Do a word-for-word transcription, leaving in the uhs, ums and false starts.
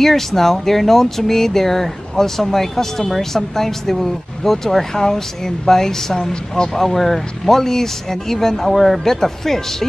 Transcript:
Years now. They're known to me. They're also my customers. Sometimes they will go to our house and buy some of our mollies and even our betta fish.